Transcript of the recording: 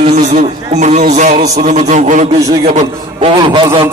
Umrini uzoq, rizqini butun, qo'li beshiga bir o'g'il farzand.